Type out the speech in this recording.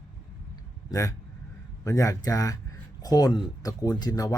นะ มันอยากจะโค่นตระกูลชินวัตร